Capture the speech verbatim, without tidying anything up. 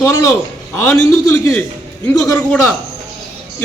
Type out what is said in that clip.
త్వరలో ఆ నిందితులకి ఇంకొకరు కూడా.